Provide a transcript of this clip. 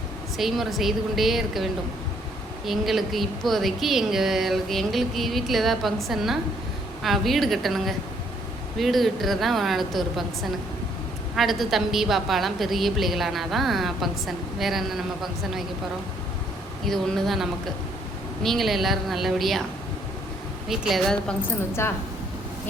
செய்முறை செய்து கொண்டே இருக்க வேண்டும். எங்களுக்கு இப்போதைக்கு எங்களுக்கு வீட்டில் ஏதாவது ஃபங்க்ஷன்னா வீடு கட்டணுங்க. வீடு கட்டுறது தான் அடுத்த ஒரு ஃபங்க்ஷனு. அடுத்து தம்பி பாப்பாலாம் பெரிய பிள்ளைகளானால் தான் ஃபங்க்ஷன். வேறு என்ன நம்ம ஃபங்க்ஷன் வைக்க போகிறோம்? இது ஒன்று தான் நமக்கு. நீங்களும் எல்லோரும் நல்லபடியாக வீட்டில் ஏதாவது ஃபங்க்ஷன் வச்சா.